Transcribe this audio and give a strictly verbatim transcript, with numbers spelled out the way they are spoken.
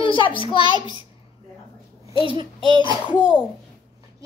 Who subscribes is is cool.